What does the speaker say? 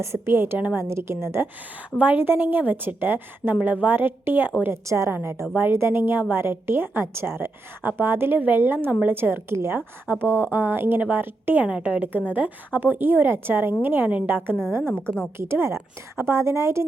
Recipe ആയിട്ടാണ് വന്നിരിക്കുന്നത്. വഴുതനങ്ങ വെച്ചിട്ട് നമ്മൾ വരട്ടിയ ഒരു അച്ചാറാണ് കേട്ടോ. വഴുതനങ്ങ വരട്ടിയ അച്ചാർ. അപ്പോൾ അതിൽ വെള്ളം നമ്മൾ ചേർക്കില്ല. അപ്പോൾ ഇങ്ങനെ വരട്ടിയാണ് കേട്ടോ എടുക്കുന്നത്. അപ്പോൾ ഈ ഒരു അച്ചാർ എങ്ങനെയാണ് ഉണ്ടാക്കുന്നതെന്ന് നമുക്ക് നോക്കിയിട്ട് വരാം. അപ്പോൾ അതിനായിട്ട്